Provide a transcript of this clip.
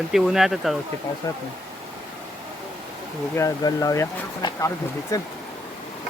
पण ती उन्हाळ्यातच चालू असते, पावसाळ्यात नाही. बघूया, गल लावूया. चल.